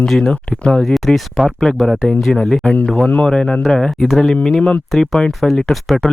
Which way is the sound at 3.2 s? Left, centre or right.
Centre.